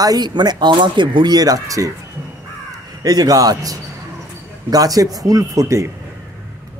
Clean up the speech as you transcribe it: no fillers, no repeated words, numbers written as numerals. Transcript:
মানে আমাকে ভরিয়ে রাখছে। এই যে গাছ, গাছে ফুল ফোটে।